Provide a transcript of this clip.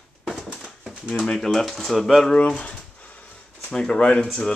You can make a left into the bedroom. Let's make a right into the